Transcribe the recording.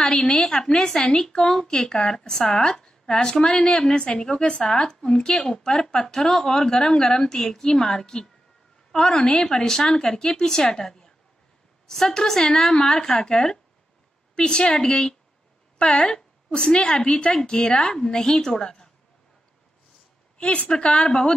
ने अपने सैनिकों के साथ राजकुमारी ने अपने सैनिकों के साथ उनके ऊपर पत्थरों और गरम गरम तेल की मार की और उन्हें परेशान करके पीछे हटा दिया। शत्रु सेना मार खाकर पीछे हट गई, पर उसने अभी तक घेरा नहीं तोड़ा था। इस प्रकार बहुत।